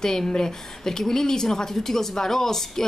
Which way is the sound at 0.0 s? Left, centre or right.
Centre.